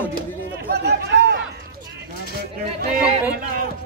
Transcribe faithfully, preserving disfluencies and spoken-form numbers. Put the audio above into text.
Hindi niya inakyat eh. Number thirteen.